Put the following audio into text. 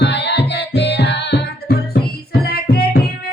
آیا جے تیرا۔ انندپور سیس لے کے کیویں۔